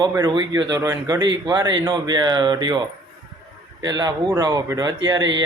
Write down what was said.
બપોરે હુઈ ગયો તો રોઈને ઘડીક વારે ન રહ્યો. પેલા હુરાવો પડ્યો. અત્યારે.